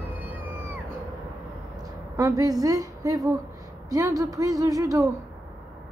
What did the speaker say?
Un baiser vaut bien deux prises de judo.